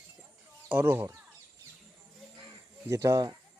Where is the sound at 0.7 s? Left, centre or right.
Right.